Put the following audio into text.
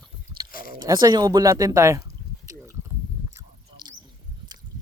Nasaan yung ubol natin tayo?